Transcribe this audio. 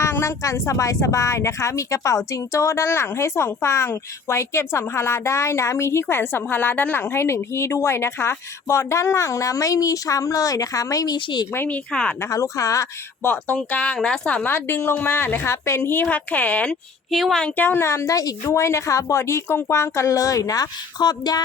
างนั่งกันสบายๆนะคะ มีกระเป๋าจิงโจ้ด้านหลังให้สองฝั่งไว้เก็บสัมภาระได้นะ มีที่แขวนสัมภาระด้านหลังให้หนึ่งที่ด้วยนะคะเบาะด้านหลังนะไม่มีช้ำเลยนะคะ ไม่มีฉีกไม่มีขาดนะคะ ลูกค้าเบาะตรงกลางนะ สามารถดึงลงมานะคะ เป็นที่พักแขนที่วางแก้วน้ำได้อีกด้วยนะคะ body กว้างๆกันเลยนะ ขอบยาง